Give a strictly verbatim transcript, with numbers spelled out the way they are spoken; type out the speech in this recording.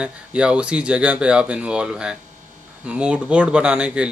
या उसी जगह पे आप इन्वॉल्व हैं। मूड बोर्ड बनाने के।